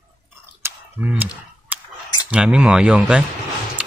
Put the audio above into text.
Nhai miếng mồi vô một cái.